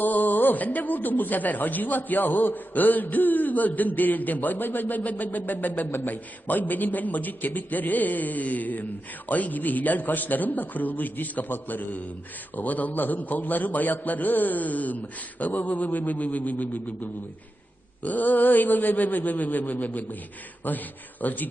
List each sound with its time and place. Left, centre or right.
0.0 s speech: left